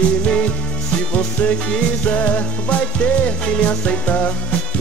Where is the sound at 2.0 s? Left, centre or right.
Left.